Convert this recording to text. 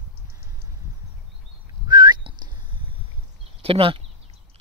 Tyd yma.